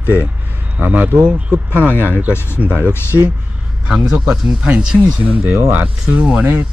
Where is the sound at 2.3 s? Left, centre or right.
Left.